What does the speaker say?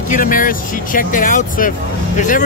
You to Maris, she checked it out. So if there's ever